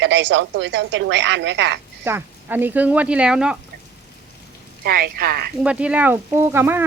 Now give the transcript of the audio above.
ก็ได้สองตัวถ้ามันเป็นหวยอันไหมค่ะ จ้ะอันนี้คืองวดที่แล้วเนาะ ใช่ค่ะ งวดที่แล้วปูกับมา